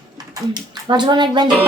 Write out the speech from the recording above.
Bo dzwonek będzie.